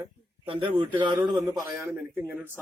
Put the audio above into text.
തന്റെ വീട്ടുകാരോട് വന്ന് പറയാനും എനിക്ക് ഇങ്ങനെ ഒരു